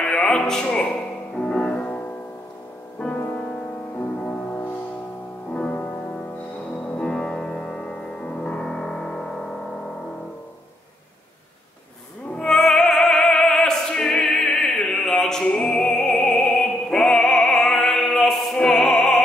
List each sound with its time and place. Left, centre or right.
0.0 s speech: centre
1.4 s music: centre
4.2 s music: centre
7.0 s music: centre
12.4 s opera: centre